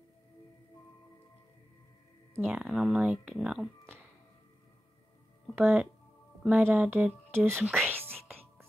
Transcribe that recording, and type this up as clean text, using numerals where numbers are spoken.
Yeah, and I'm like, no. But my dad did do some crazy things.